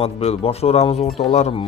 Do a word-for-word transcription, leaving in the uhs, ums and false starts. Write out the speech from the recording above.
Boshlayveramiz, o'rtoqlar.